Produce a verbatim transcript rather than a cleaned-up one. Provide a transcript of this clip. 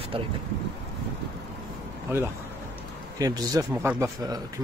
في الطريق هكذا. كاين بزاف مغاربة في.